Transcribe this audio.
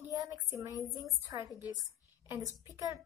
Media maximizing strategies, and the speaker.